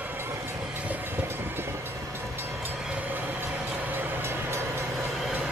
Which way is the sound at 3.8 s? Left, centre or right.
Right.